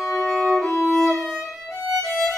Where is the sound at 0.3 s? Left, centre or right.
Centre.